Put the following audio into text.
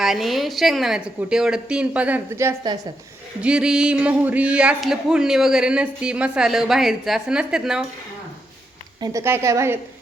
आणि शेंगदाण्याचं कूट, एवढं तीन पदार्थ जास्त असतात. जिरी मोहरी असलं फोडणी वगैरे नसती, मसालं बाहेरचं असं नसतात ना हो. आणि तर काय काय भाज्यात.